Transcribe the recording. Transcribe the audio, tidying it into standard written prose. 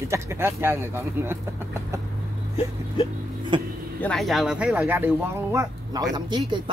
Chắc hết trơn rồi còn nữa. Chứ nãy giờ là thấy là ra đều bon luôn á, nội thậm chí cây.